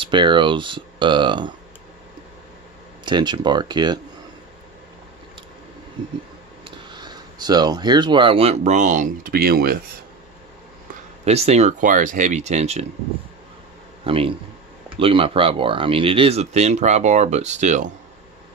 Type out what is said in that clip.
Sparrows tension bar kit. So here's where I went wrong to begin with. This thing requires heavy tension. I mean, look at my pry bar. I mean, it is a thin pry bar, but still.